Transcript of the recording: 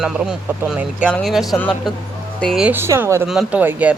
Number 31. എനിക്കാണെങ്കിൽ വിശന്നിട്ട് ദേഷ്യം വരുന്നിട്ട് വയ്യായിരുന്നു.